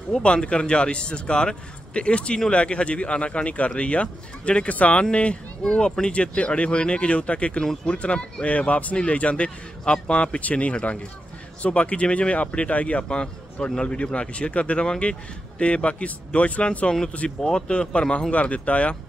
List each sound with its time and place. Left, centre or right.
0.1 s speech: left
17.4 s speech: centre